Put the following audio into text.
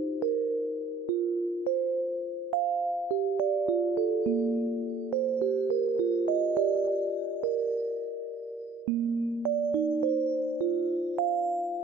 (no speech)